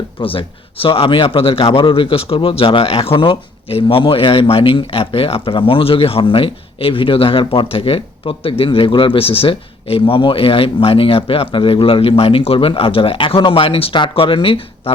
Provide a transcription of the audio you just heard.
Project. So আমি আপনাদেরকে আবারও রিকোয়েস্ট করব, যারা এখনও এই মমো এআই মাইনিং অ্যাপে আপনারা মনোযোগী হন নাই, এই ভিডিও দেখার পর থেকে প্রত্যেক দিন রেগুলার বেসিসে এই মমো এআই মাইনিং অ্যাপে আপনারা রেগুলারলি মাইনিং করবেন। আর যারা এখনও মাইনিং স্টার্ট করেননি, তারা